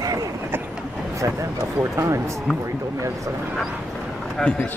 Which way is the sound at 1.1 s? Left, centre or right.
Right.